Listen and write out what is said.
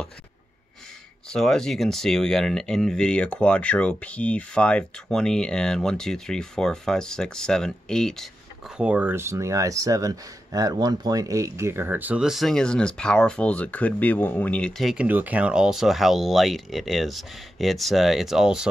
So as you can see, we got an NVIDIA Quadro P520 and 1, 2, 3, 4, 5, 6, 7, 8 cores in the i7 at 1.8 gigahertz. So this thing isn't as powerful as it could be when you take into account also how light it is. It's also